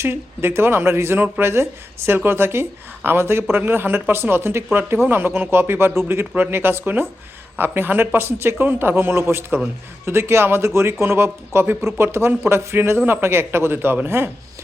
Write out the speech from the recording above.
দেখতে পারেন, আমরা রিজনেবল প্রাইসে সেল করে থাকি। আমাদের থেকে প্রোডাক্ট নিলে 100% অথেন্টিক প্রোডাক্টই পাবেন। আমরা কোনো কপি বা ডুপ্লিকেট প্রোডাক্ট নিয়ে কাজ করি না। আপনি 100% চেক করুন, তারপর মূল্য পরিশোধ করুন। যদি কেউ আমাদের গরিব কোনো বা কপি প্রুভ করতে পারেন, প্রোডাক্ট ফ্রি নিয়ে যাবেন, আপনাকে 1 টাকাও দিতে হবে না। হ্যাঁ।